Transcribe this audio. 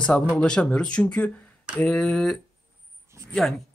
Hesabına ulaşamıyoruz. Çünkü yani.